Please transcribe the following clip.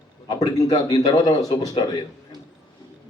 అప్పటికి ఇంకా దీని తర్వాత సూపర్ స్టార్ అయ్యారు ఆయన.